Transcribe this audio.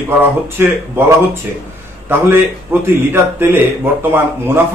করা হচ্ছে বলা হচ্ছে, তাহলে প্রতি লিটার তেলে বর্তমান মুনাফা।